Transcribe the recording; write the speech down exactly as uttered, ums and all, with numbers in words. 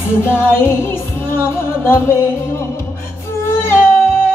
ない定めの杖。